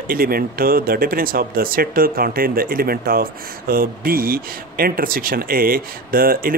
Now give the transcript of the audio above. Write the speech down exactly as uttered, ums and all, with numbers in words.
Element, the difference of the set contain the element of uh, B intersection A, the element.